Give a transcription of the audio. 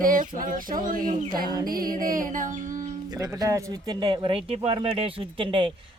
Flower ഷോയും കണ്ടിടേണം. പ്രിയപ്പെട്ട സുജിത്തിന്റെ variety ഫാർമയുടെ സുജിത്തിന്റെ.